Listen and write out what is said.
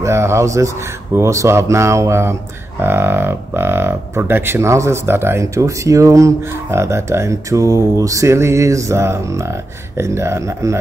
Houses. We also have now production houses that are into film, that are into series, and